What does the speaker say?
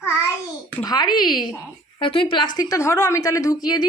ভারী। তুমি প্লাস্টিকটা ধরো, আমি তাহলে ঢুকিয়ে দিই।